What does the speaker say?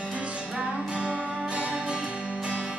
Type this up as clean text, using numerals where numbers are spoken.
Just right.